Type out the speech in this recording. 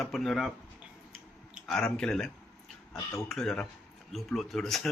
आपण जरा आराम केलेला आहे, आता उठलो, जरा झोपलो थोडंसं.